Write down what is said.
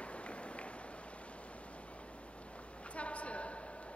Top 2.